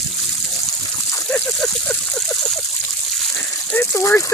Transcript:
It's worse.